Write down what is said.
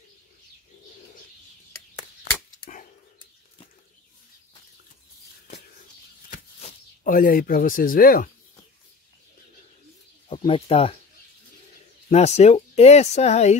Olha aí para vocês verem, ó. Olha como é que tá. Nasceu essa raiz.